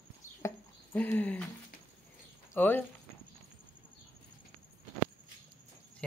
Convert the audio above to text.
Ôi.